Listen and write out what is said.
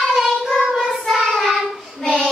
Alaikum assalam. May